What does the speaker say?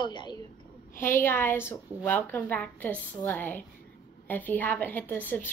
Oh yeah, you. Hey guys, welcome back to Slay. If you haven't hit the subscribe